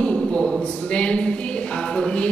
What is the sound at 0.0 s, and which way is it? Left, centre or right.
Speech, left.